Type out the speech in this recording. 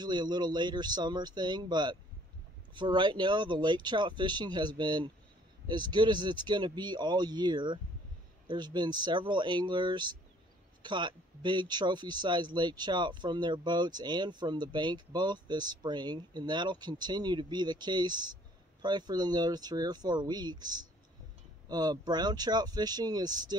A little later summer thing, but for right now, the lake trout fishing has been as good as it's going to be all year. There's been several anglers caught big trophy-sized lake trout from their boats and from the bank both this spring, and that'll continue to be the case probably for another 3 or 4 weeks. Brown trout fishing is still